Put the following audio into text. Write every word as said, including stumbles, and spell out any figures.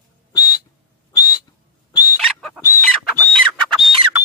(no speech)